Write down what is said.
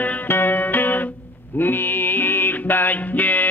Νύχτα και